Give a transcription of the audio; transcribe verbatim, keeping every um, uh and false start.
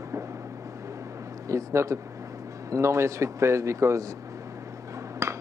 It's not a normal sweet paste because.